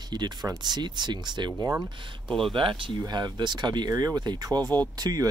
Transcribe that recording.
Heated front seats so you can stay warm. Below that, you have this cubby area with a 12-volt, 2